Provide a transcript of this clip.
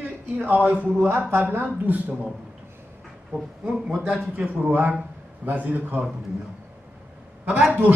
این آقای فروهر قبلا دوست ما بود. خب اون مدتی که فروهر وزیر کار بود اینا. و بعد.